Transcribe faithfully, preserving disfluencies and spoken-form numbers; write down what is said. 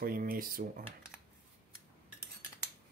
Swoim miejscu. O.